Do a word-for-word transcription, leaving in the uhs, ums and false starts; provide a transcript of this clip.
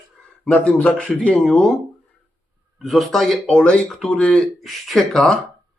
Na tym zakrzywieniu zostaje olej, który ścieka.